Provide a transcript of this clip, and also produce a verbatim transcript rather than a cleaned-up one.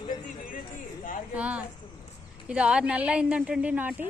ఆ, ఇది ఆరు నెలలు అయిందంటండి నాటి.